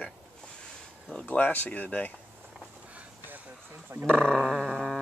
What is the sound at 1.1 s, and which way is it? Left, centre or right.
Speech, left.